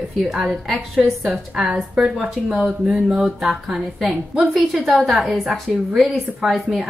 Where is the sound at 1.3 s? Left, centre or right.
Centre.